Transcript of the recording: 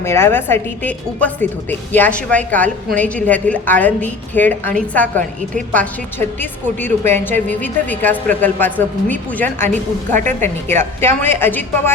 मेळाव्यासाठी ते उपस्थित होते. याशिवाय काल पुणे जिल्ह्यातील आळंदी, खेड आणि चाकण इथे 536 कोटी रुपयांच्या विविध विकास प्रकल्पाचं भूमिपूजन आणि उद्घाटन त्यांनी केलं. त्यामुळे अजित पवार.